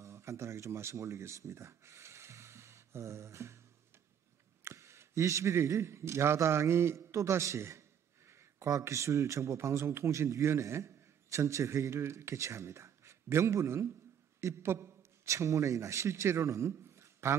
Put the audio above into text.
간단하게 좀 말씀 올리겠습니다. 21일 야당이 또다시 과학기술정보방송통신위원회 전체 회의를 개최합니다. 명분은 입법 청문회이나 실제로는